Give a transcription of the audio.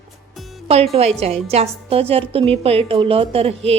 पलटवायचं आहे. जास्त जर तुम्ही पलटवलं तर हे